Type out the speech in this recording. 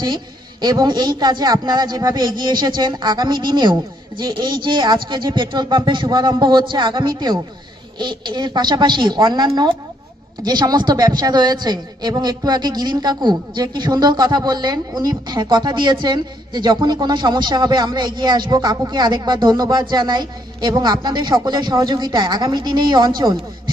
এবং এই কাজে আপনারা যেভাবে এগিয়ে এসেছেন, আগামী দিনেও যে এই যে আজকে যে পেট্রোল পাম্পের শুভারম্ভ হচ্ছে, আগামীতেও এর পাশাপাশি অন্যান্য যে সমস্ত ব্যবসা রয়েছে, এবং একটু আগে গিরিন কাকু যে একটি সুন্দর কথা বললেন, উনি কথা দিয়েছেন যে যখনই কোনো সমস্যা হবে আমরা এগিয়ে আসবো। কাকুকে আরেকবার ধন্যবাদ জানাই এবং আপনাদের সকলের সহযোগিতায় আগামী দিনে এই অঞ্চল।